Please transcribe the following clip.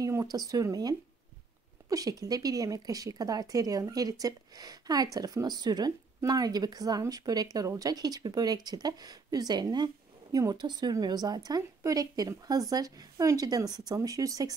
Yumurta sürmeyin. Bu şekilde bir yemek kaşığı kadar tereyağını eritip her tarafına sürün. Nar gibi kızarmış börekler olacak. Hiçbir börekçi de üzerine yumurta sürmüyor zaten. Böreklerim hazır. Önceden ısıtılmış 180